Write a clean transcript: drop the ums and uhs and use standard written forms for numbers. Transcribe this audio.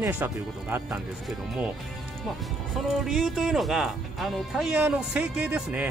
念したということがあったんですけども、その理由というのがタイヤの成形ですね。